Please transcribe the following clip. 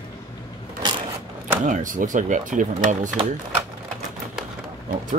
Alright, so it looks like we've got two different levels here. Oh, three.